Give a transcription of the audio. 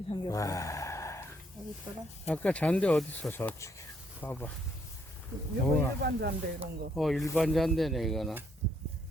생겼어. 와. 어디 있더라? 아까 잔대 어딨어, 저쪽에. 봐봐. 우와. 이거 일반 잔대 이런 거. 어, 일반 잔대네, 이거는.